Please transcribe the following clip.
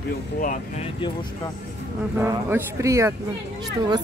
Платная девушка. Ага, да. Очень приятно, что у вас.